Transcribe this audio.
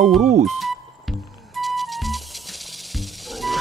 موروث.